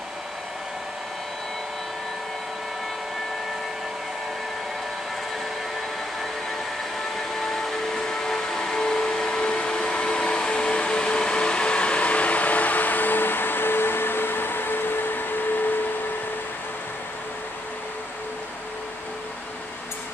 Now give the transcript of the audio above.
(no speech)